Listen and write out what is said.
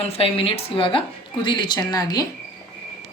ಒಂದು 5 ಮಿನಿಟ್ಸ್ ಇವಾಗ ಕುದೀಲಿ ಚೆನ್ನಾಗಿ.